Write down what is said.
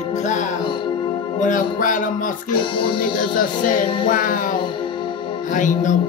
Cloud. When I ride on my skateboard, niggas are saying wow. I ain't no.